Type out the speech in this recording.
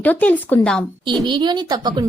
తెలుసుకుందాం. ఈ వీడియోని తప్పకుండా.